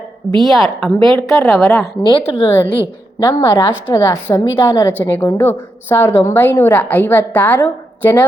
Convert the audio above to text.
BR. ಅಂಬೇಡ್ಕರ್ರವರ ನೇತೃತ್ವದಲ್ಲಿ ನಮ್ಮ ರಾಷ್ಟ್ರದ ಸಂವಿಧಾನ ರಚನೆಗೊಂಡು 1956 ಜನವರಿ.